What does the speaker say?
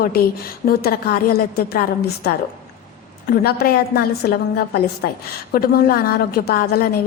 నూతన కార్యాలైతే ప్రారంభిస్తారు. రుణ ప్రయత్నాలు సులభంగా ఫలిస్తాయి. కుటుంబంలో అనారోగ్య బాధలు అనేవి.